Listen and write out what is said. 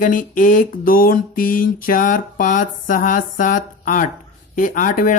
ठिकाणी 1, 2, 3, 4, 5, 6, 7, 8 हे 8 वेळा.